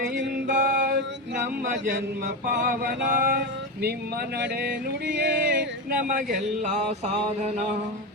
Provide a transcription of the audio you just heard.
ಇಂದ ನಮ್ಮ ಜನ್ಮ ಪಾವನ, ನಿಮ್ಮ ನಡೆ ನುಡಿಯೇ ನಮಗೆಲ್ಲ ಸಾಧನ.